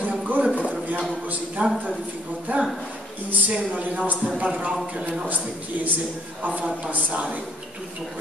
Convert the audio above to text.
Ancora che troviamo così tanta difficoltà in seno alle nostre parrocchie, alle nostre chiese, a far passare tutto